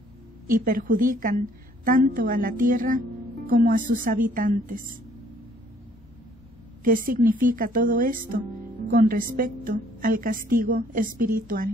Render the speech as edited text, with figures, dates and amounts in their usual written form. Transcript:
y perjudican tanto a la tierra como a sus habitantes. ¿Qué significa todo esto con respecto al castigo espiritual?